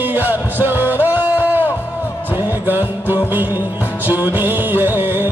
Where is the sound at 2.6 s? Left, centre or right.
Right.